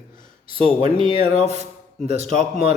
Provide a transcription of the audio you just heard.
So one year of இந்த stock market.